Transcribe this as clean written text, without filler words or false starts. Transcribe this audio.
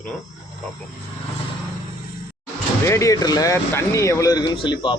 பார்ப்போம். ரேடியேட்டரில் தண்ணி எவ்வளோ இருக்குன்னு சொல்லி பார்ப்போம்.